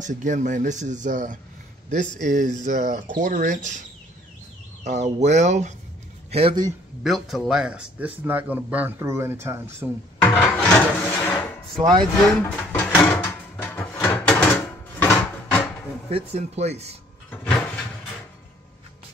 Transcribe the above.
Once again, man, this is 1/4 inch, well, heavy, built to last. This is not going to burn through anytime soon. Slides in and fits in place.